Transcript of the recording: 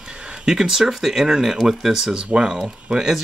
You can surf the internet with this as well. But as